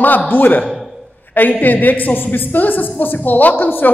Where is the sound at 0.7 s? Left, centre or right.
Centre.